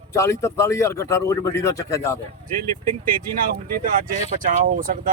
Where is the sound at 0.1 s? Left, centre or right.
Centre.